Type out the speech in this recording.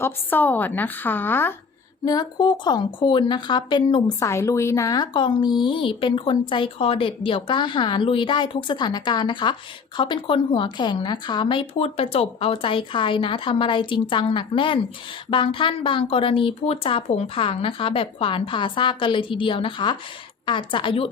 Of Swords นะคะ เนื้อคู่ของคุณนะคะเป็นหนุ่มสายลุยนะ กองนี้เป็นคนใจคอเด็ดเดี่ยวกล้าหาญลุยได้ทุกสถานการณ์นะคะ เขาเป็นคนหัวแข็งนะคะ ไม่พูดประจบเอาใจใครนะทำอะไรจริงจังหนักแน่น บางท่านบางกรณีพูดจาผงผางนะคะ แบบขวานผ่าซากกันเลยทีเดียวนะคะ อาจจะอายุ